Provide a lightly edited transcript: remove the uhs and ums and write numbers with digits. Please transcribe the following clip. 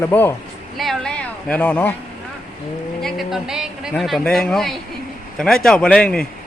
แล้วบ่ แล้วแล้ว แน่นอนเนาะ โอ้ ยังแต่ตอนแดงก็ได้ ยังแต่ตอนแดงเนาะ จังได๋เจ้าบ่แรงนี่